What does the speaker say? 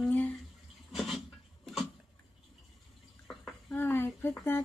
All right, put that